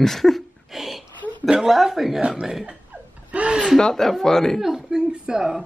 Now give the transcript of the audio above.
They're laughing at me. It's not that funny. I don't think so.